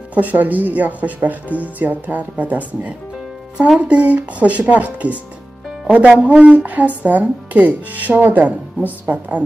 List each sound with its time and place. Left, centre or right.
0.1 s speech: right
3.5 s speech: centre